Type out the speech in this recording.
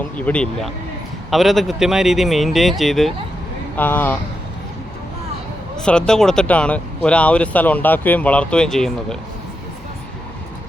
ഇവിടെ ഇല്ല. അവരത് കൃത്യമായ രീതിയിൽ മെയിൻറ്റെയിൻ ചെയ്ത് ശ്രദ്ധ കൊടുത്തിട്ടാണ് ആ ഒരു സ്ഥലം ഉണ്ടാക്കുകയും വളർത്തുകയും ചെയ്യുന്നത്.